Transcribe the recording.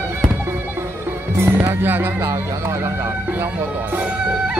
这会当打，啥拢会当打，拢无大楼。